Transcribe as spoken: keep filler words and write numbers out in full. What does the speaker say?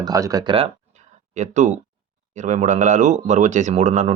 గాజు కక్కెర. ఎత్తు ఇరవై మూడు అంగుళాలు, బరువు వచ్చేసి మూడున్నర.